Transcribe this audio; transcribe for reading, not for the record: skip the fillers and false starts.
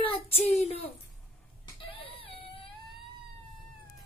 Chino.